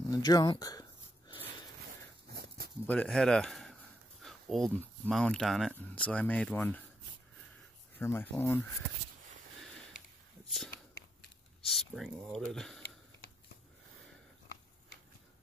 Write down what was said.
In the junk, but it had a old mount on it, and so I made one for my phone. It's spring loaded.